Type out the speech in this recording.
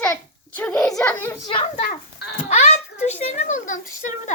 Çok heyecanlıyım şu anda. Aa, tuşlarını buldum. Tuşları burada.